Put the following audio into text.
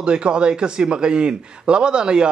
Ay kooxda ay kasii maqan yihiin labadan ayaa.